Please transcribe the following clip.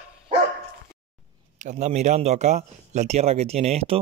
Anda mirando acá la tierra que tiene esto.